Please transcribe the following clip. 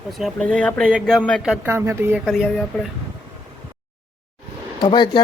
પછી આપણે જઈએ, આપણે એક ગામમાં એક કામ છે તો એ કરી આવીએ આપણે. તો ભાઈ ત્યાં.